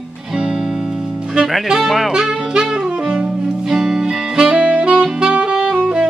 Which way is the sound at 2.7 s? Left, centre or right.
Right.